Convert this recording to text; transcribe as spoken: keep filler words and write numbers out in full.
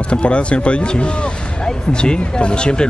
Temporada, señor Padilla. Sí, sí, como siempre.